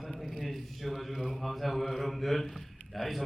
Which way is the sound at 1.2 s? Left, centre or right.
Centre.